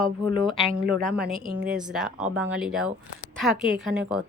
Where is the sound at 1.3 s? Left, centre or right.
Right.